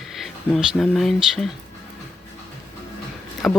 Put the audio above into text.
Можна менше. Або